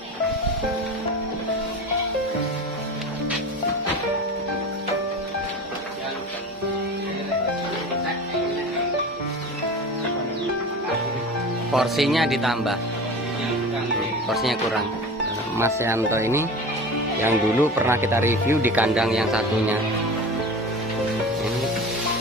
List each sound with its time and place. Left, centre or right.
11.7 s speech: centre
14.3 s speech: centre